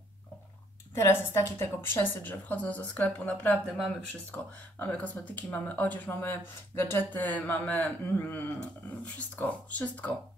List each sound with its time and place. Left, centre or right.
0.9 s speech: left